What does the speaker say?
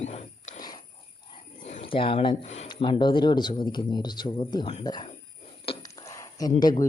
രാവണൻ മണ്ഡോദരിയോട് ചോദിക്കുന്ന ഒരു ചോദ്യമുണ്ട്. എന്റെ ഗുരു.